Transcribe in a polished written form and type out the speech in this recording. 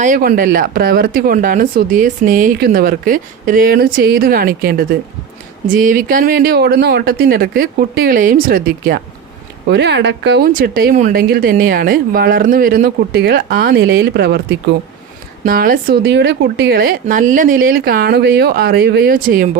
വായ കൊണ്ടല്ല, പ്രവൃത്തി കൊണ്ടാണ് സുധിയെ സ്നേഹിക്കുന്നവർക്ക് രേണു ചെയ്തു കാണിക്കേണ്ടത്. ജീവിക്കാൻ വേണ്ടി ഓടുന്ന ഓട്ടത്തിനിടക്ക് കുട്ടികളെയും ശ്രദ്ധിക്കുക. ഒരു അടക്കവും ചിട്ടയും ഉണ്ടെങ്കിൽ തന്നെയാണ് വളർന്നു വരുന്ന കുട്ടികൾ ആ നിലയിൽ പ്രവർത്തിക്കൂ. നാളെ സുധിയുടെ കുട്ടികളെ നല്ല നിലയിൽ കാണുകയോ അറിയുകയോ ചെയ്യുമ്പോൾ.